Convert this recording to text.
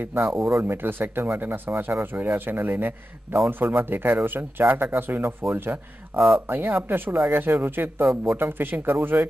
રીતના overall metal sector માટેના સમાચારો જોઈ રહ્યા છે, એને લઈને ડાઉનફોલમાં દેખાઈ રહ્યું છે. 4% સુધીનો ફોલ છે. અહીંયા આપને શું લાગે છે રુચિત, બોટમ ફિશિંગ કરવું જોઈએ?